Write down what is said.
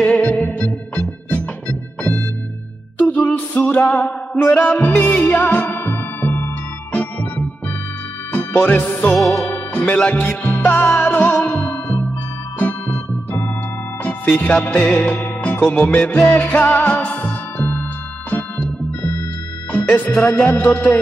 Tu dulzura no era mía, por eso me la quitaron. Fíjate cómo me dejas extrañándote.